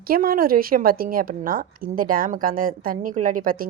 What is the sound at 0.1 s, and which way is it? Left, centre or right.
A woman's voice, right.